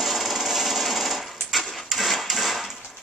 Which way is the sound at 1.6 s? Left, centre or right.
Centre.